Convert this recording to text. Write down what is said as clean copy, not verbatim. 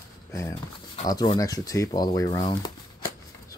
Bam. I'll throw an extra tape all the way around.